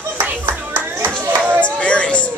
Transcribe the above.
It's very.